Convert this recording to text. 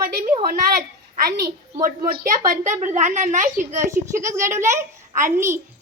मी होणारच. आणि मोठमोठ्या पंतप्रधानांना शिक्षकच घडवलंय आणि.